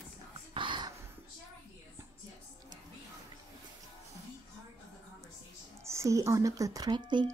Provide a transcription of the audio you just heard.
See all of the threading.